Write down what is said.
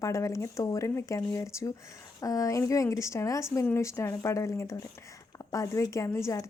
പടവലങ്ങ തോരൻ വെക്കാമെന്ന് വിചാരിച്ചു. എനിക്ക് ഭയങ്കര ഇഷ്ടമാണ്, ഹസ്ബൻഡിനും ഇഷ്ടമാണ് പടവലങ്ങ തോരൻ. അപ്പോൾ അത് വെക്കാമെന്ന് വിചാരിച്ചു.